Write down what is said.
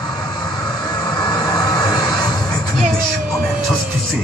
배트맨 대 슈퍼맨 저스티스.